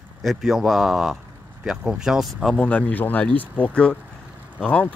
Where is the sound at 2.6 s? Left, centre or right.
Centre.